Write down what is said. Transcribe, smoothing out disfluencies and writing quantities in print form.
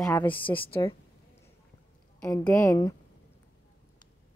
Have a sister. And then.